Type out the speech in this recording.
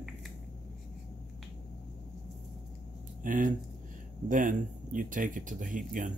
And then you take it to the heat gun.